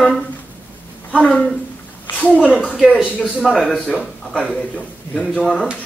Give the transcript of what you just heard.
화는 추운 거는 크게 신경 쓰지 마라 그랬어요. 아까 얘기했죠. 병정화는.